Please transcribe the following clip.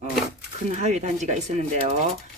큰 하회 단지가 있었는데요.